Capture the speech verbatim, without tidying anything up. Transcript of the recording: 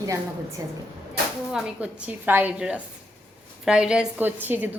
কী রান্না করছি আজকে? দেখো, আমি করছি fried rice. Fried rice করছি যে।